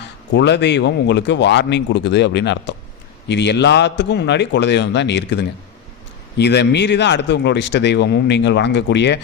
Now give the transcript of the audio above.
குலதெய்வம் உங்களுக்கு வார்னிங் கொடுக்குது அப்படின்னு அர்த்தம். இது எல்லாத்துக்கும் முன்னாடி குலதெய்வம் தான் இருக்குதுங்க. இதை மீறி தான் அடுத்து உங்களோட இஷ்ட தெய்வமும் நீங்கள் வணங்கக்கூடிய.